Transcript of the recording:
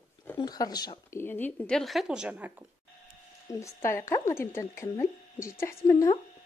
ونخرجها، يعني ندير الخيط ونرجع معكم. بنفس الطريقة غادي نبدا نكمل، نجي تحت منها.